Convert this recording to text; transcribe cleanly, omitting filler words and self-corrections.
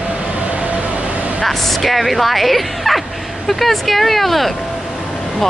That's scary lighting. Look how scary I look.